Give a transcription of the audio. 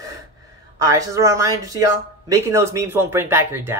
Alright, just a reminder to y'all, making those memes won't bring back your dad.